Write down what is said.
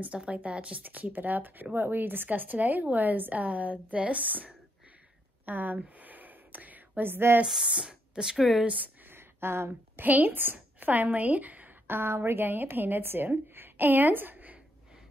Stuff like that, just to keep it up. What we discussed today was this, the screws, paint, finally. We're getting it painted soon. And